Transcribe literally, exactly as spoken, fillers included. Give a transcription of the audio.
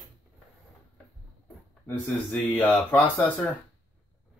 This is the uh, processor.